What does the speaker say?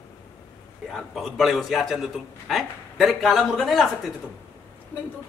यार बहुत बड़े होशियार चंद तुम हैं, डायरेक्ट काला मुर्गा नहीं ला सकते थे तुम? नहीं तो।